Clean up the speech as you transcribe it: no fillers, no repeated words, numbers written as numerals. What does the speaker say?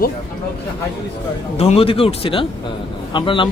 ধঙ্গু থেকে উঠছি না আমরা, নামবো।